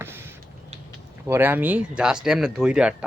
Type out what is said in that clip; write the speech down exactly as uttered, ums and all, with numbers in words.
পরে আমি জাস্ট এমনি ধইরা।